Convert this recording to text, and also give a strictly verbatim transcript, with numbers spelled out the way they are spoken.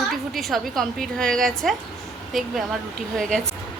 রুটি ফুটি সবই কমপ্লিট হয়ে গেছে, দেখবে আমার রুটি হয়ে গেছে।